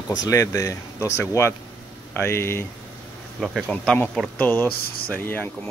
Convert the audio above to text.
Cosled de 12 watts. Ahí los que contamos por todos serían como